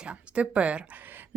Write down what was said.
Тепер.